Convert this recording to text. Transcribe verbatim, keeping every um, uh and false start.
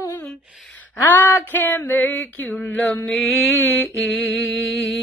I can't make you love me.